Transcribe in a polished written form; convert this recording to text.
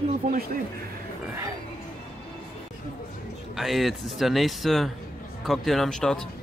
Da vorne stehen. Jetzt ist der nächste Cocktail am Start.